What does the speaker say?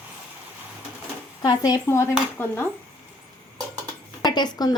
కాసేపు మూత పెట్టుకుందాం, కట్టేసుకుందాం.